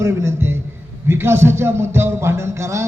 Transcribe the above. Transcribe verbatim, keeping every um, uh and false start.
विनंती आहे, विकासाच्या मुद्द्यावर भांडण करा.